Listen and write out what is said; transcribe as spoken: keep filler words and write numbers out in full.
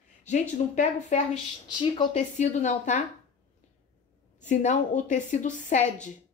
Gente, não pega o ferro e estica o tecido não, tá? Senão o tecido cede.